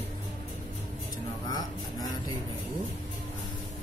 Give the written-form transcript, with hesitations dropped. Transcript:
ကျွန်တော်ကအနက်အဓိပ္ပာယ်ကို